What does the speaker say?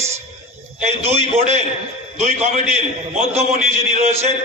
এই দুই বোর্ডের দুই কমিটির মধ্যমণি যিনি রয়েছেন।